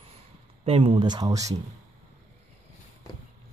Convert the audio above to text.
被母的吵醒。